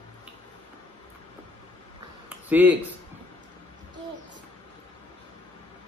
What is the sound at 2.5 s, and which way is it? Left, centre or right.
Speech, centre.